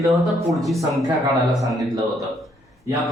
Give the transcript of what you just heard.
होतं, पुढची संख्या काढायला सांगितलं होतं. या.